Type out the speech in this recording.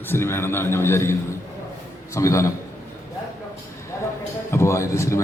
സിനിമയാണെന്നാണ് ഞാൻ വിചാരിക്കുന്നത്, സംവിധാനം. അപ്പോൾ ആദ്യത്തെ സിനിമ.